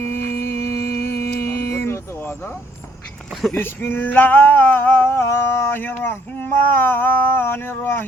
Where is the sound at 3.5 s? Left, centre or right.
Left.